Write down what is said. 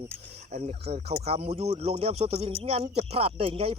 อันข้าวขาหมูอยู่โรงแรมโสตวิน งานนี้จะพลาดได้ไง